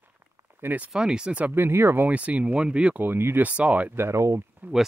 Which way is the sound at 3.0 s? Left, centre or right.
Right.